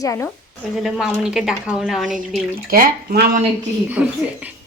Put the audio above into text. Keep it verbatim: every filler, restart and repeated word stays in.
জানো। বলছিল মামুনিকে দেখাও না অনেক দিন। কে মামনি কি করছে?